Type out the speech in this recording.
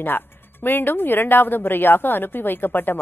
மீண்டும் இரண்டாவது முறையாக அனுப்பி வைக்கப்பட்ட.